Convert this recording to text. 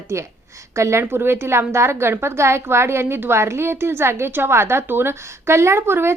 आहे. कल्याण पूर्वेतील आमदार गणपत गायकवाड यांनी द्वारली येथील जागेच्या वादातून कल्याण पूर्वेत.